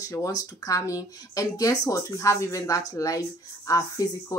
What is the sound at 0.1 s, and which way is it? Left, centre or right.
Speech, left.